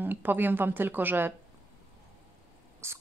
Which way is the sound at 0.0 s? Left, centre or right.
Right.